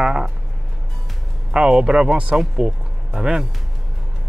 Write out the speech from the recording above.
A obra avançar um pouco, tá vendo?